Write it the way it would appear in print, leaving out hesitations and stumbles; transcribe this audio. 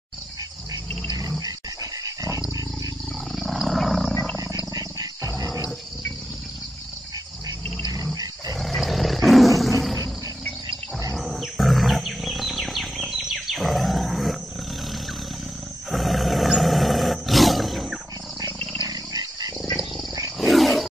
(no speech)